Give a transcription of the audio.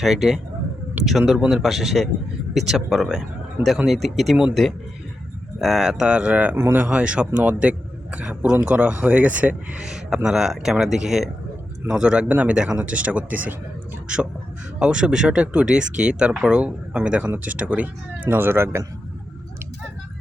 সাইডে সুন্দরবনের পাশে সে পেচ্ছাপ করবে। দেখুন, ইতিমধ্যে তার মনে হয় স্বপ্ন অর্ধেক পূরণ করা হয়ে গেছে। আপনারা ক্যামেরার দিকে নজর রাখবেন, আমি দেখানোর চেষ্টা করতেছি। অবশ্য বিষয়টা একটু রিস্কি, তারপরেও আমি দেখানোর চেষ্টা করি, নজর রাখবেন।